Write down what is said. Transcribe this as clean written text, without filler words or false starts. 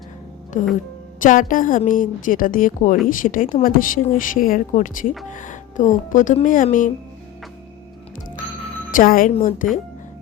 তো চাটা আমি যেটা দিয়ে করি সেটাই তোমাদের সঙ্গে শেয়ার করছি। তো প্রথমে আমি চায়ের মধ্যে